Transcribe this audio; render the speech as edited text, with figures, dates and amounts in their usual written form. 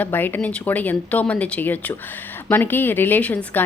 బయట నుంచి కూడా ఎంతోమంది చేయొచ్చు. మనకి రిలేషన్స్ కానీ.